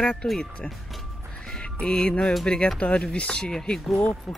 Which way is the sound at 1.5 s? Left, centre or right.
Left.